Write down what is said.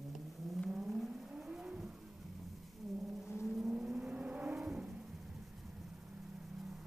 (no speech)